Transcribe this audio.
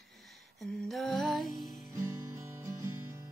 And I.